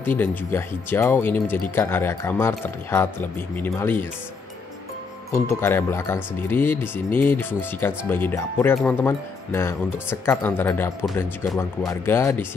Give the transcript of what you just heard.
Dan juga hijau ini menjadikan area kamar terlihat lebih minimalis. Untuk area belakang sendiri di sini difungsikan sebagai dapur ya teman-teman. Nah, untuk sekat antara dapur dan juga ruang keluarga di sini.